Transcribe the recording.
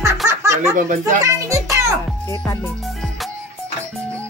Sa ibang bansa. Kita ni.